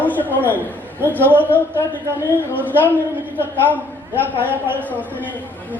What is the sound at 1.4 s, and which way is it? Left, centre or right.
Speech, left.